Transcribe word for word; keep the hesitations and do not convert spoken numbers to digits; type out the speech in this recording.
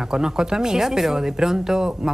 Conozco a tu amiga, pero Sí, sí, sí. de pronto.